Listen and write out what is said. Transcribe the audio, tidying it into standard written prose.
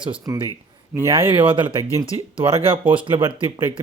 వస్తుంది. న్యాయ వివాదాలు తగ్గించి త్వరగా పోస్టుల భర్తీ ప్రక్రియ.